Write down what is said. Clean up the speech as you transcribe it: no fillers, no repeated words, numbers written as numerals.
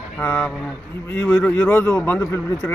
ఈరోజు బంద్ పిలుపునిచ్చారు.